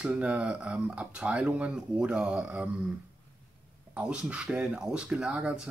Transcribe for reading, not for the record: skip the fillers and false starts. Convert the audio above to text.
Einzelne Abteilungen oder Außenstellen ausgelagert.